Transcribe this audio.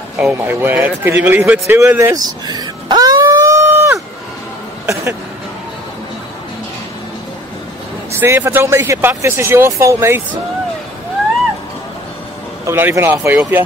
Oh my word, can you believe we're doing this? See, if I don't make it back, this is your fault, mate. I'm not even halfway up yet.